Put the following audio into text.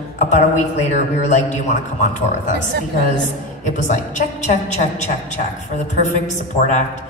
About a week later, we were like, do you want to come on tour with us? Because it was like, check, check, check, check, check for the perfect support act.